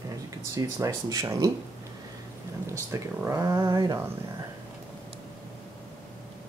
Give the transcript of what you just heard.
As you can see, it's nice and shiny. And I'm going to stick it right on there.